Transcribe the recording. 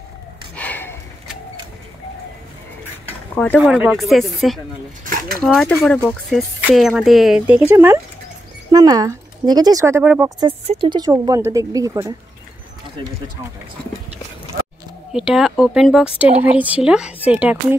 কত বড় বক্স এসছে, কত বড় বক্স এসছে আমাদের, দেখেছো মাম? মামা দেখেছিস কত বড় বক্স এসছে? তুই তো চোখ বন্ধ, দেখবি কি করে? এটা open box delivery ছিল, সেটা এখনই।